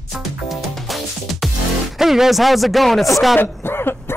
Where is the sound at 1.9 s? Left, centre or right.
Centre.